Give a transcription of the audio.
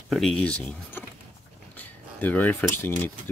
Pretty easy. The very first thing you need to do